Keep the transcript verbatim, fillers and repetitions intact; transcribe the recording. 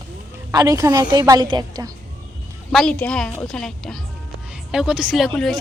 আর ওইখানে একটা, ওই বালিতে একটা, বালিতে হ্যাঁ ওইখানে একটা। দেখো কত শিলাকুল হয়েছে।